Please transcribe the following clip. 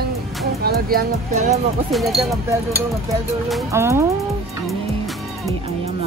Kalau dia ngebel mau kesini aja ngebel dulu, ngebel dulu. Oh, ini mie ayam.